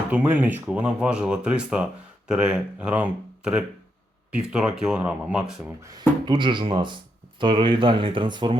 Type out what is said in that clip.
Ту мильничку, вона важила 300 грам 1,5 кілограма максимум. Тут же ж у нас тороїдальний трансформатор.